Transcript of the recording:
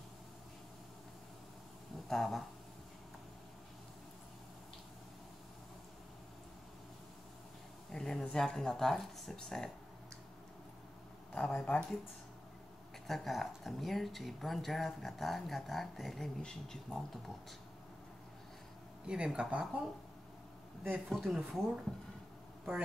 Në tava. E lëmë në zjarr të ngadaltë, sepse tava e baltit këtë ka të mirë që i bën gjërat ngadalë, ngadalë dhe e le mishin gjithmonë të butë. I vëmë kapakun dhe e futim në furrë.